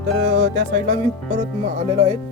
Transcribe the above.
तर त्या साईडला मी परत आलेलो आहे.